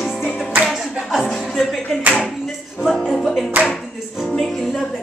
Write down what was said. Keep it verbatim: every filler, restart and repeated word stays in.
See the passion of us living in happiness, forever in wealthiness, making love like.